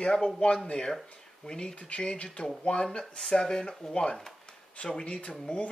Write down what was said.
We have a 1 there. We need to change it to 171. So we need to move